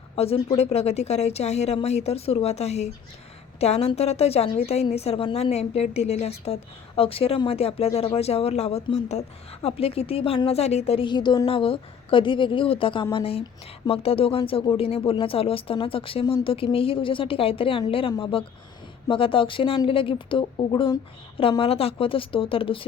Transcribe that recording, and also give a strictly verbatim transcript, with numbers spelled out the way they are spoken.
अजून पुढे प्रगती करायची आहे रमा, ही तर सुरुवात आहे. त्यानंतर आता जान्हवीताईंनी सर्वांना नेमप्लेट दिलेले असतात. अक्षय रमा ते आपल्या दरवाजावर लावत म्हणतात, आपली कितीही भांडणं झाली तरी ही दोन नावं कधी वेगळी होता कामा नये. मग त्या दोघांचं गोडीने बोलणं चालू असतानाच अक्षय म्हणतो की मीही तुझ्यासाठी काहीतरी आणले रमा, बघ. मग आता अक्षयने आणलेलं गिफ्ट तो उघडून रमाला दाखवत असतो. तर दुसरी.